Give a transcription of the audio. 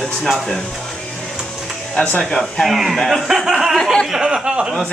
It's nothing. That's like a pat on the back. What was